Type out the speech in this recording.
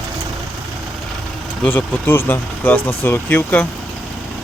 Дуже потужна, класна сороківка.